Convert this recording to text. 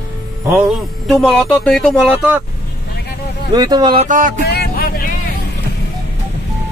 Oh, itu molotot tuh, itu molotot. Lu itu molotot.